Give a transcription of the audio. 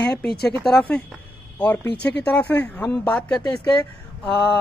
हैं पीछे की तरफ, और पीछे की तरफ हम बात करते हैं इसके।